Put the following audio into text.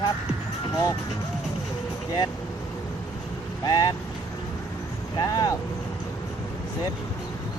ครับ 6 7 8 9 10